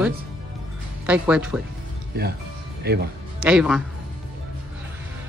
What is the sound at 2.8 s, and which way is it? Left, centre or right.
Speech, right.